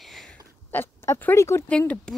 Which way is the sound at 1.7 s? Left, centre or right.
Centre.